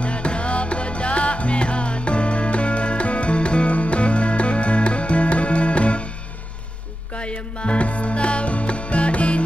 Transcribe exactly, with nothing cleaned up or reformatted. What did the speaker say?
Dada pedak me ati. Kaya mas tahu.